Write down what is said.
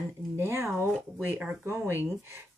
Now we are going